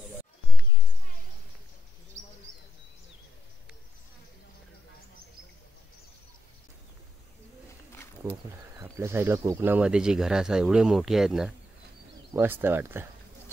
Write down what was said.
कोकण आपल्या साईडला कोकणामध्ये जी घरं असतात एवढे मोठी आहेत ना, मस्त वाटतं.